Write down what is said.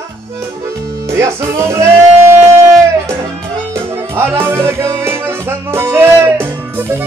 Y a su nombre, a la ver que vive esta noche.